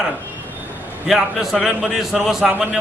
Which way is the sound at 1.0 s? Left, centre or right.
Centre.